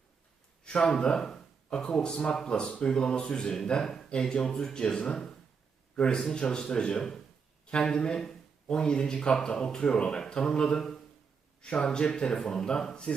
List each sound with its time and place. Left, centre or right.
0.6 s a man's voice: centre